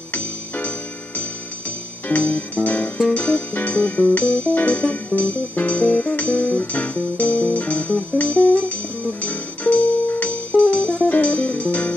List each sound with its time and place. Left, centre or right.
0.1 s music: left